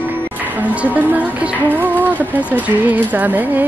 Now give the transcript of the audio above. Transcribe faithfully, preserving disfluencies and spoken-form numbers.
Onto the market hall, the place where dreams are made.